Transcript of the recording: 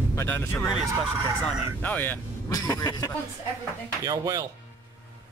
My dinosaur. You're really a special case, aren't you? Oh yeah. Really, really special. Wants everything. Yeah, well.